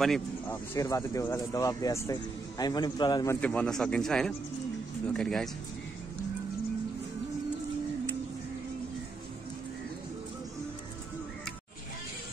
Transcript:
पनि शेरबहादुर देउवाले दबाब दिए जस्तै हामी पनि प्रधानमन्त्री बन्न सकिन्छ हैन। Look at guys.